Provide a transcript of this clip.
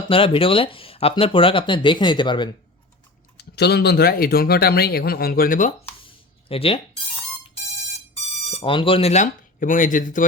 আপনারা ভিডিও কলে আপনার প্রোডাক্ট আপনি দেখে নিতে পারবেন। চলুন বন্ধুরা, এই ড্রোন ক্যামেরাটা আমরা এখন অন করে নেব। এই যে অন করে নিলাম এবং এই যে দেখতে।